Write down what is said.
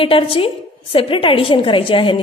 न्यूमरेटरची separate addition करायची आहे.